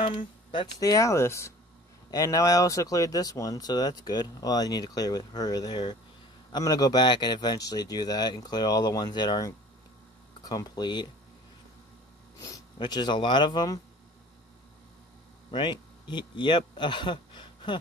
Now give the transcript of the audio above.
That's the Alice. And now I also cleared this one, so that's good. Well, I need to clear with her there. I'm gonna go back and eventually do that and clear all the ones that aren't complete. Which is a lot of them. Right? Yep.